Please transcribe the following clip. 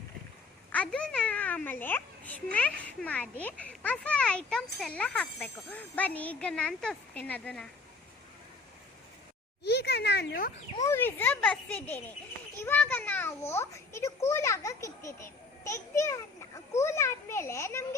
ಅದನ್ನ ಆಮೇಲೆ ಸ್ಮ್ಯಾಶ್ ಮಾಡಿ ಮಸಾಲ ಐಟಮ್ಸ್ ಎಲ್ಲ ಹಾಕಬೇಕು. ಬನ್ನಿ, ಈಗ ನಾನು ತೋರಿಸ್ತೀನಿ ಅದನ್ನು. ಈಗ ನಾನು ಮೂರು ವಿಸಲ್ ಬರ್ಸಿದ್ದೀನಿ. ಇವಾಗ ನಾವು ಇದು ಕೂಲ್ ಆಗಕ್ಕೆ ಇಟ್ಟಿದ್ದೀನಿ. ತೆಗ್ದು ಕೂಲ್ ಆದಮೇಲೆ ನಮಗೆ.